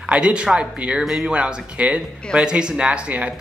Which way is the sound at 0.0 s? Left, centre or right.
Centre.